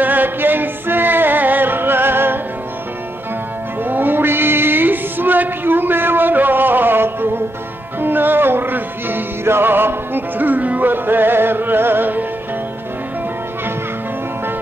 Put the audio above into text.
Que encerra. Por isso é que o meu arado não revira tua terra.